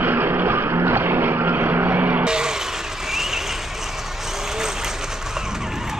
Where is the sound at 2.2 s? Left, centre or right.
Centre.